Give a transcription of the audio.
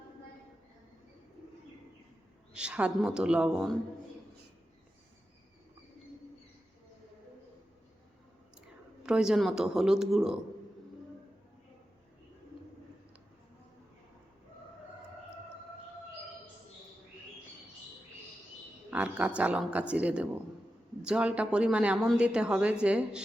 স্বাদ মতো লবণ, প্রয়োজন মতো হলুদ গুঁড়ো, আর কাঁচা লঙ্কা চিড়ে দেব। জলটা পরিমাণে এমন দিতে হবে যে